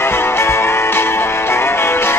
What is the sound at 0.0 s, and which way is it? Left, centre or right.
Music, left.